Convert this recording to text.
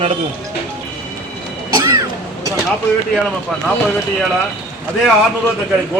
நடக்குது. 40 வெட்டி ஏழமாப்பா, 40 வெட்டி ஏழா. அதே 600 ரூபா தக்காளி.